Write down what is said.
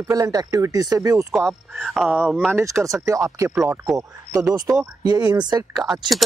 Repellent activity से भी उसको आप मैनेज कर सकते हो आपके प्लॉट को। तो दोस्तों ये इंसेक्ट का अच्छी